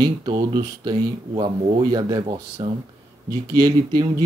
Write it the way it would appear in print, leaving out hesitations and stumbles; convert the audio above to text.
Nem todos têm o amor e a devoção de que ele tem o